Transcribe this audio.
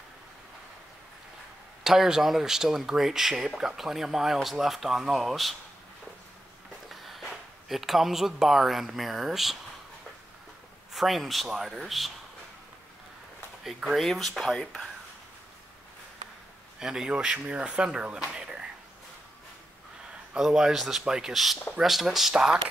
Tires on it are still in great shape. Got plenty of miles left on those. It comes with bar end mirrors, frame sliders, a Graves pipe, and a Yoshimura fender eliminator. Otherwise, this bike is, rest of it's stock.